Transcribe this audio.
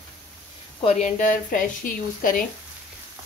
Coriander fresh ही use करें।